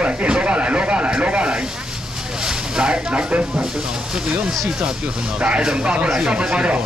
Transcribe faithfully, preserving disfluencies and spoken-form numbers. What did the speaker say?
来，紧落来，落来，落来，来，来，这个用气炸就很好吃。来，两百过来，上过来。